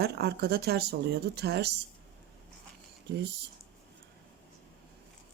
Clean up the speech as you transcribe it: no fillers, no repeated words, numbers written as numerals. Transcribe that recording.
Arkada ters oluyordu. Ters, düz.